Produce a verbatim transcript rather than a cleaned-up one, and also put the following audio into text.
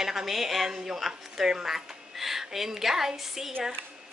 Na kami and yung aftermath. Ayun guys, see ya!